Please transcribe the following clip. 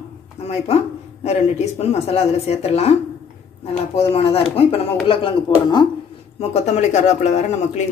நம்ம இப்போ 2 டீஸ்பூன் மசாலா அதில் சேர்த்துடலாம். நல்லா போதுமானதாக இருக்கும். இப்போ நம்ம உருளைக்கிழங்கு போடணும். நம்ம கொத்தமல்லி கருவேப்பிலை வேறு நம்ம க்ளீன்.